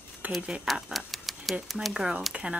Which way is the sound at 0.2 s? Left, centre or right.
Right.